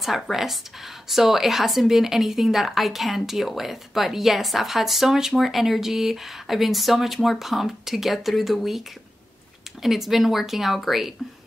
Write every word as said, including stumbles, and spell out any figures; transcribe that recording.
At rest. So it hasn't been anything that I can't deal with. But yes, I've had so much more energy. I've been so much more pumped to get through the week, and it's been working out great.